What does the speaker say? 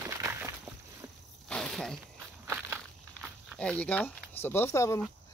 Okay. There you go. So both of them